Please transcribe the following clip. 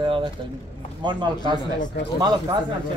Eto, oni malo kasne. Malo kasne, ali će.